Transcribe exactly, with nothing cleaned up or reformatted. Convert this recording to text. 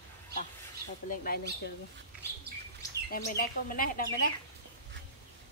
តោះទៅលេងដៃលេងជើងតែមិនដែរកូនមិនដែរដល់មិនដែរ។